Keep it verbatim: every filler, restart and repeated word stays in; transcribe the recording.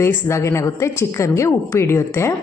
ಬೇಯಿಸಿದಾಗ ಏನಾಗುತ್ತೆ, ಚಿಕನ್ಗೆ ಉಪ್ಪು ಹಿಡಿಯುತ್ತೆ.